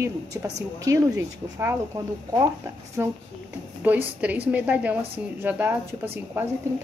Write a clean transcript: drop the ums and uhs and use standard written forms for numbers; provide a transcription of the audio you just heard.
Tipo assim, o quilo, gente, que eu falo, quando corta, são 2, 3 medalhão, assim, já dá, tipo assim, quase 30.